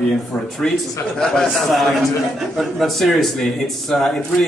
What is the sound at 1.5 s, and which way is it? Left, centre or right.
A man's voice, centre.